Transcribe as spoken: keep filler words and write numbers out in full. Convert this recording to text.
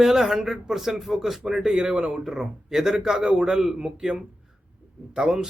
மேலே hundred percent focus பண்ணிட்டு இறைவனை விட்டுறோம். எதற்காக உடல் முக்கியம்? தவம்.